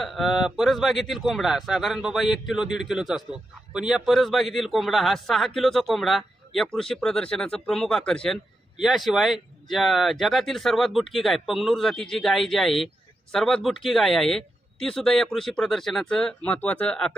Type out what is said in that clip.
परसबागेतील कोंबडा साधारण बाबा 1 किलो 1.5 किलोचा असतो, पण या परसबागेतील कोंबडा हा 6 किलोचा कोंबडा या कृषी प्रदर्शनाचं प्रमुख आकर्षण. याशिवाय जगातील सर्वात बुटकी गाय, पुंगनूर जातीची गाय जी आहे, सर्वात बुटकी गाय आहे, ती सुद्धा या कृषी प्रदर्शनाचं महत्त्वाचं आकर्षण.